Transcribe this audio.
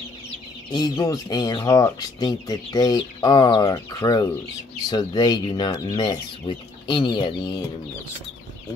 Eagles and hawks think that they are crows, so they do not mess with any of the animals.